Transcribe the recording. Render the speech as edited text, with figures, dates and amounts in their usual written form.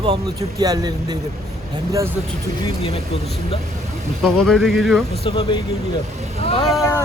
Devamlı Türk yerlerindeydim. Ben biraz da tutucuyum yemek konusunda. Mustafa Bey de geliyor. Mustafa Bey geliyor. Aa,